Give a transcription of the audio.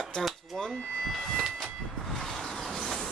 Down to 1.